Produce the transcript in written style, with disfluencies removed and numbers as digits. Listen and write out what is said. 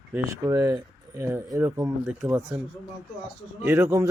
বিশেষ করে এরকম দেখতে পাচ্ছেন, এরকম।